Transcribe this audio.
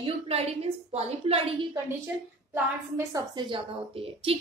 Euploidy means polyploidy की condition plants में सबसे ज्यादा होती है, ठीक।